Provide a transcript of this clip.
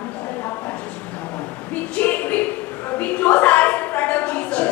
We close our eyes in front of Jesus.